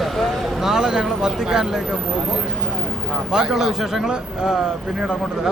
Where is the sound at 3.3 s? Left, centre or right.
Centre.